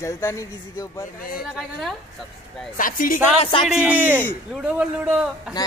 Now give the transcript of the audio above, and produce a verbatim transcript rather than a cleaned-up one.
जलता नहीं किसी के ऊपर. काय करा? सबस्क्राईब. सापशिडी करा, सापशिडी. लुडो बोल, लुडो.